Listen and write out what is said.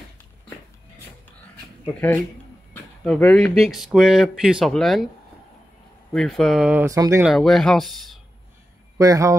Okay, a very big square piece of land with something like a warehouse.